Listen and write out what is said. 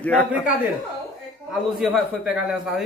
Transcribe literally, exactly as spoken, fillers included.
Não, brincadeira. A Luzia vai, foi pegar ali as vasilhas.